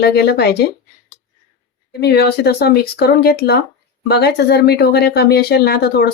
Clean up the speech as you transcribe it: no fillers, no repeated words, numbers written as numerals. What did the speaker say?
गेलं पाहिजे. मी व्यवस्थित असं मिक्स करून घेतलं. बघायचं जर मीठ वगैरे कमी असेल ना तर थोडं.